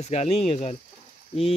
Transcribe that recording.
Galinhas, olha. E